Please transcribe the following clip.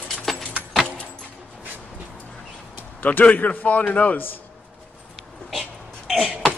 Don't do it, you're gonna fall on your nose.